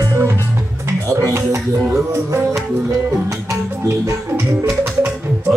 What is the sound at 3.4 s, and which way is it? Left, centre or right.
Music, right.